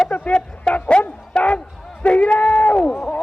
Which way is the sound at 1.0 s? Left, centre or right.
Left.